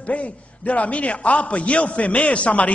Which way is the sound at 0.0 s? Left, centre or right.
Left.